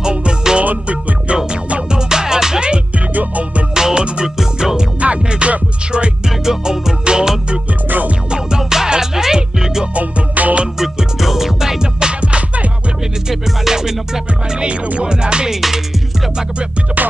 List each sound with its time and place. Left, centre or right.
0.0 s music: right
3.2 s music: right
3.7 s music: centre
5.0 s music: right
6.2 s music: centre
9.9 s music: right
10.8 s music: centre
11.8 s music: right
13.3 s music: centre
15.0 s music: right
15.5 s music: centre